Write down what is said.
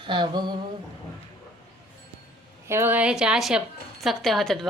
हां, बघू बघू. हे बघा, ह्याच्या अशा चकत्या होत्यात.